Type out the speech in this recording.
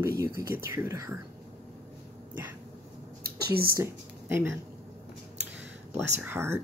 But you could get through to her. Yeah. In Jesus' name. Amen. Bless her heart.